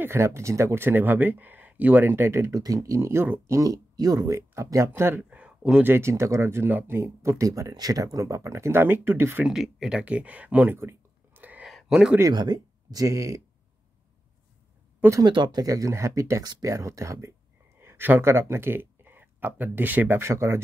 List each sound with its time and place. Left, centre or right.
0.0 s speech: right
2.5 s speech: right
4.4 s speech: right
5.3 s a sound: centre
5.9 s speech: right
6.7 s speech: right
7.0 s speech: right
9.4 s speech: centre
10.8 s whispering: right
11.6 s a sound: centre
12.3 s speech: right
15.2 s speech: right
15.6 s speech: right
17.7 s speech: right